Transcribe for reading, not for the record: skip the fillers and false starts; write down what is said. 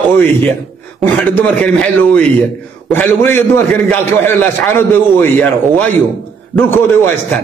Ooyaya. Waxaan dumarkani maxay loo ooyayaan? Waxaa lagu leeyahay dumarkani gaalka waxay Laascaanood bay u ooyayaan, oo waayo dhulkooday u haystaan.